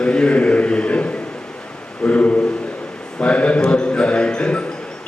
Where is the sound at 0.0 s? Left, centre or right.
Centre.